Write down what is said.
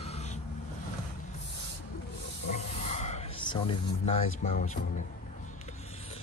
It's only nice mouse only.